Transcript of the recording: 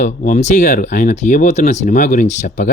వంశీ గారు ఆయన తీయబోతున్న సినిమా గురించి చెప్పగా.